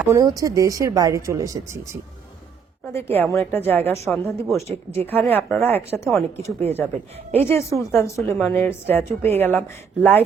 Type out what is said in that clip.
মনে হচ্ছে দেশের বাইরে চলে এসেছি। আপনাদেরকে এমন একটা জায়গার সন্ধান দিব যেখানে আপনারা একসাথে অনেক কিছু পেয়ে যাবেন। এই যে সুলতান সুলেমানের স্ট্যাচু পেয়ে গেলাম, লাইট।